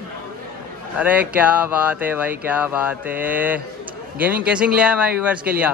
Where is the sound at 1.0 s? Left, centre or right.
Centre.